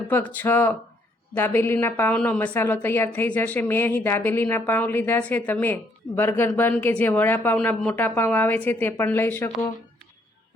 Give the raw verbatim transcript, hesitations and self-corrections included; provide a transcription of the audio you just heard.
લગભગ છ દાબેલીના પાવનો મસાલો તૈયાર થઈ જશે. મેં અહીં દાબેલીના પાવ લીધા છે. તમે બર્ગર બન કે જે વડાપાવના મોટા પાવ આવે છે તે પણ લઈ શકો.